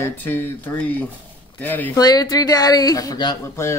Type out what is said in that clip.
2, 3, Daddy. Player 3, Daddy. I forgot what player.